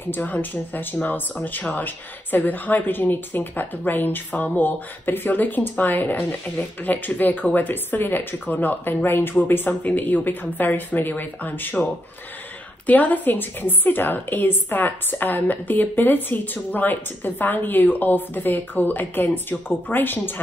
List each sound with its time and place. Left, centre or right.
0.1 s speech: left